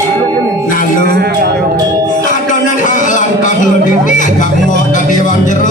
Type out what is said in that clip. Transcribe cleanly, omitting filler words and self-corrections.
Lalu, adonan lantas lebih ajak mbok dadi wang jero.